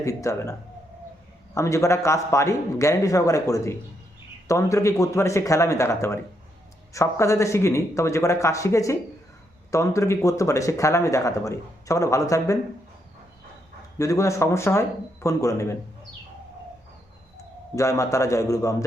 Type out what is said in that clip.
ফিরতে হবে না। আমি যে কটা কাজ পারি গ্যারেন্টি সহকারে করে দিই। তন্ত্র কি করতে পারে সে খেলা আমি দেখাতে পারি। সব কাজ হয়তো শিখিনি, তবে যে কটা কাজ শিখেছি তন্ত্র কি করতে পারে সে খেলা আমি দেখাতে পারি। সকলে ভালো থাকবেন। যদি কোনো সমস্যা হয় ফোন করে নেবেন। জয় মা তারা, জয় গুরু বামদেব।